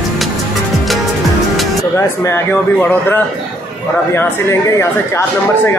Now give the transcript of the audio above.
तो गाइस मैं आ गया हूँ अभी वडोदरा और अब यहाँ से लेंगे, यहाँ से 4 नंबर से।